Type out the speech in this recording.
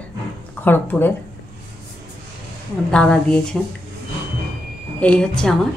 খড়গপুরের, আমার দাদা দিয়েছেন। এই হচ্ছে আমার।